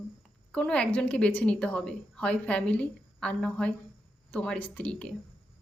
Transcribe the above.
কোনো একজনকে বেছে নিতে হবে, হয় ফ্যামিলি আর না হয় তোমার স্ত্রীকে।